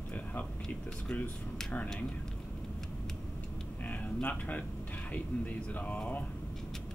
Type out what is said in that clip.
to help keep the screws from turning. And I'm not trying to tighten these at all.